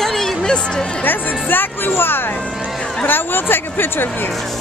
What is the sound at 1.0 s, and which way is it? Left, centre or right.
Speech, left.